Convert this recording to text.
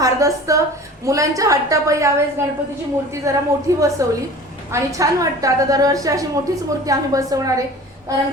भारदस्त मुलांच्या हट्टापायी यावेळेस गणपतीची मूर्ती जरा मोठी बसवली आणि छान वाटतं. आता दरवर्षी अशी मोठीच मूर्ती आम्ही बसवणार आहे, कारण.